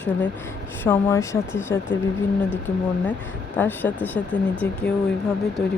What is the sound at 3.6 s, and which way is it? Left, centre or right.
Speech, centre.